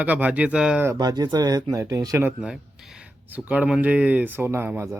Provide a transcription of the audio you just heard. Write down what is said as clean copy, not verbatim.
का भाजीचं हेच नाही, टेन्शनच नाही. सुकाड म्हणजे सोना माझा.